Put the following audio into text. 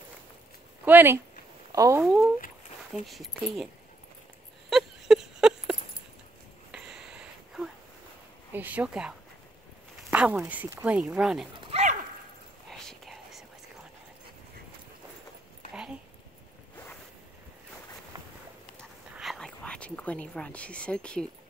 Gwenny. Oh, I think she's peeing. Come on. Here she'll go. I want to see Gwenny running. There she goes. What's going on? Ready? I like watching Gwenny run. She's so cute.